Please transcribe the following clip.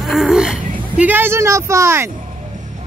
You guys are no fun.